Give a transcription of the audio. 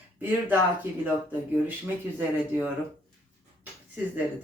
Bir dahaki vlogda görüşmek üzere diyorum. Sizleri de.